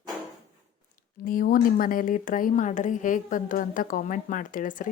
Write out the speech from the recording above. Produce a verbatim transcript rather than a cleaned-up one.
ನೀವು ನಿಮ್ಮ ಮನೆಯಲ್ಲಿ ಟ್ರೈ ಮಾಡಿರಿ, ಹೇಗೆ ಬಂತು ಅಂತ ಕಾಮೆಂಟ್ ಮಾಡಿ ತಿಳಿಸ್ರಿ.